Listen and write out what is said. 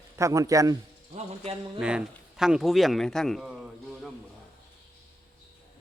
ทางขอนแก่น ทางขอนแก่นมึง แม่น ทางภูเวียงแหม ทาง เออ อยู่นำ